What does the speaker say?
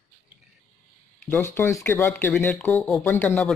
दोस्तों इसके बाद कैबिनेट को ओपन करना पड़ेगा।